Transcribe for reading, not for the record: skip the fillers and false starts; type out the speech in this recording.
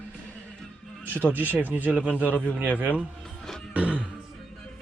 Czy to dzisiaj w niedzielę będę robił, nie wiem.